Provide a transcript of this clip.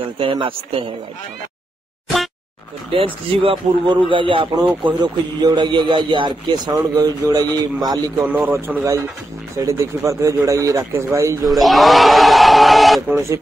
चलते हैं, नाचते हैं ଗାଇଜ। ଡ୍ୟାନ୍ସ ଯିବା ପୂର୍ବରୁ ଗାଇଜ, ଆପଣଙ୍କୁ କହି ରଖୁଛି, ଯୋଉଟାକି guys RK sound, ଯୋଉଟାକି ମାଲିକ ଓନର ଅଛନ୍ ଗାଇଜ, ସେଠି ଦେଖିପାରୁଥିବେ, ଯୋଉଟାକି ରାକେଶ ଭାଇ, ଯୋଉଟାକି ଆପଣମାନେ ଯେକୌଣସି।